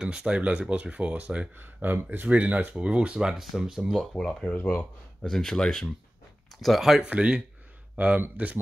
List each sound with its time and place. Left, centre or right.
0.0 s speech: centre
1.6 s speech: right
3.2 s speech: centre
4.1 s speech: centre
4.6 s speech: left
5.2 s speech: centre
7.1 s speech: right